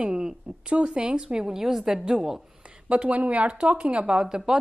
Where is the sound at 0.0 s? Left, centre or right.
Centre.